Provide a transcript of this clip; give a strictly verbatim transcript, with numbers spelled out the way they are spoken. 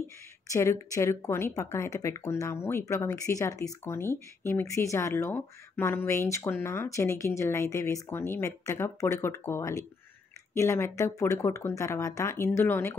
చెరు చెరుక్కొని పక్కన అయితే పెట్టుకుందాము. ఇప్పుడు ఒక మిక్సీ జార్ తీసుకొని ఈ మిక్సీ జార్లో మనం వేయించుకున్న శనగ్గింజలను అయితే వేసుకొని మెత్తగా పొడి కొట్టుకోవాలి. ఇలా మెత్తగా పొడి కొట్టుకున్న తర్వాత ఇందులోనే.